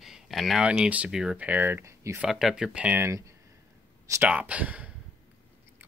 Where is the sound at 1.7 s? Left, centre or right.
Right.